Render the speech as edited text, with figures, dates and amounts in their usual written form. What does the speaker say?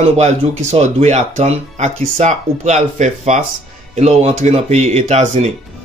Nou pral di w kisa w dwe atann ak kisa ou pral fè fas lè w antre nan peyi Etazini.